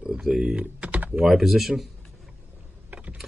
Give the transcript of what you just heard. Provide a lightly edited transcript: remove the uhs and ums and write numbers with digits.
the Y position.